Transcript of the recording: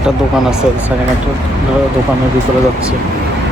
একটা দোকান আছে, সেখানে একটা দোকানের ভিতরে যাচ্ছি।